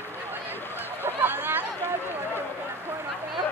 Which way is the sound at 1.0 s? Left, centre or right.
Right.